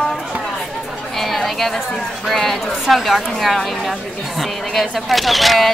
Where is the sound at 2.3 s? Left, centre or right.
Centre.